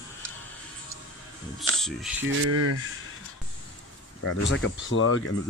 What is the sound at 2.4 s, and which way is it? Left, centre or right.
Speech, right.